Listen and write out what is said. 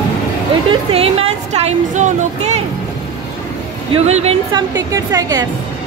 It is same as time zone, okay? You will win some tickets, I guess.